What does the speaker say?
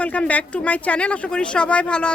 Welcome back to my channel. আশা করি সবাই ভালো।